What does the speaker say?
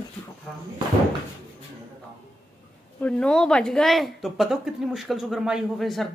और 9 बज गए। तो पता हो कितनी मुश्किल से गरमाई होवे।